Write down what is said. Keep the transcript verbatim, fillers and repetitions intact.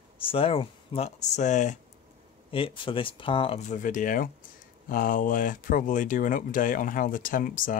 So that's uh, it for this part of the video. I'll uh, probably do an update on how the temps are.